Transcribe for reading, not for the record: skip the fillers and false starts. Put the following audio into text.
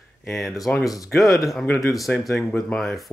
And as long as it's good, I'm going to do the same thing with my